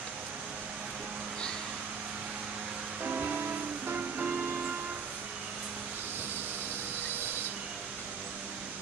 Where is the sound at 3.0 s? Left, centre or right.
Right.